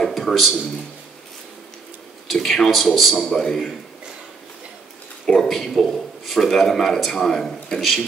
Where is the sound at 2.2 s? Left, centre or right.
Centre.